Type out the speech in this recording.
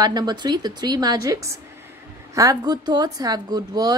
Card number 3, the three magics. Have good thoughts, have good words.